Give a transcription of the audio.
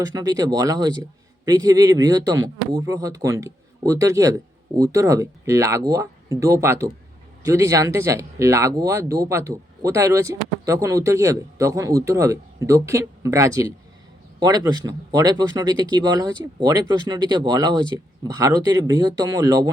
প্রশ্নটিতে বলা হয়েছে পৃথিবীর বৃহত্তম উপহ্রদ কোনটি? উত্তর কী হবে? উত্তর হবে লাগোয়া দো পাতো। যদি জানতে চায় লাগোয়া দো পাতো কোথায় রয়েছে, তখন উত্তর কী হবে? তখন উত্তর হবে দক্ষিণ ব্রাজিল। পরের প্রশ্নটিতে কি বলা হয়েছে? পরের প্রশ্নটিতে বলা হয়েছে ভারতের বৃহত্তম লবণ।